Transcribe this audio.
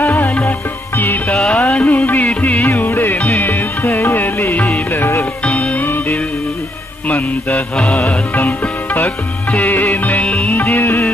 ഇതാണു വിധിയുടെ നിർഭയലീല. കുണ്ടിൽ മന്ദഹാസം പക്ഷേ നെഞ്ചിൽ.